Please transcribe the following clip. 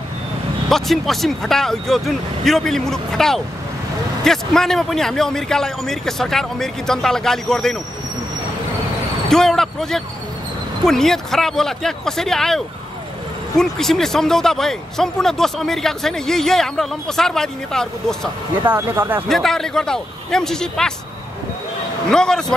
दक्षिण पश्चिम फटा, यो जुन युरोपेली मुलुक फटाओ, त्यस मानेमा पनि हामीले अमेरिकालाई, अमेरिकी सरकार, अमेरिकी जनतालाई गाली गर्दैनौँ। त्यो एउटा प्रोजेक्टको नियत खराब होला, त्यहाँ कसरी आयो, कुन किसिमले सम्झौता भए, सम्पूर्ण दोष अमेरिकाको छैन, यही हाम्रा लम्पसारवादी नेताहरूको दोष छ। नेताहरूले गर्दा हो। एमसिसी पास नगरोस्।